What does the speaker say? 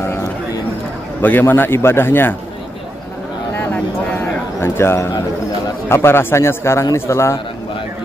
Bagaimana ibadahnya? Alhamdulillah lancar. Lancar. Apa rasanya sekarang ini setelah